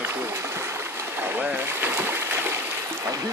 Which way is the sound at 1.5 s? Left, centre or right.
Right.